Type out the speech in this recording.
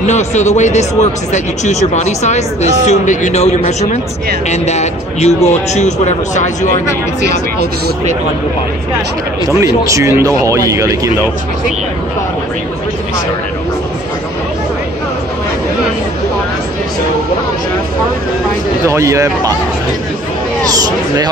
No, so the way this works is that you choose your body size. They assume that you know your measurements and that you will choose whatever size you are, and then you can see how the clothing would fit on your body. 咁連轉都可以嘅，你見到。亦都可以咧，白你。